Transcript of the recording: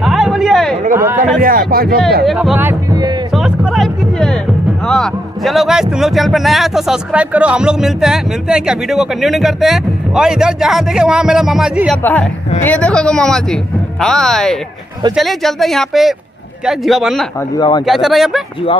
हाय बोलिए, हम लोग को भोक्ता मिल गया, 5 भोक्ता। सब्सक्राइब कीजिए। हाँ चलो गाइस, तुम लोग चैनल पर नया है तो सब्सक्राइब करो। हम लोग मिलते हैं क्या वीडियो को कंटिन्यू करते हैं। और इधर जहाँ देखे वहाँ मेरा मामा जी जाता है, ये देखो मामा जी, हाय। तो चलिए चलते हैं यहाँ पे। क्या जीवा बनना? हाँ जीवा। क्या चल रहा है यहाँ पे? जीवा।